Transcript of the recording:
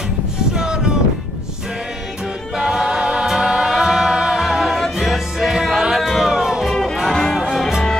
So don't say goodbye, just say aloha.